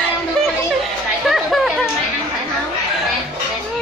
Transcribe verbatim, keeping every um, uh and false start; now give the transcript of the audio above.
Tại có tôi cho mai ăn phải không? Nè, nè.